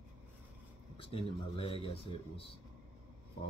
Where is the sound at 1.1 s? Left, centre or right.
Centre.